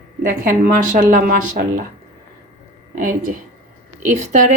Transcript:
দেখেন মাশাল্লাহ মাশাল্লাহ। এই যে ইফতারে।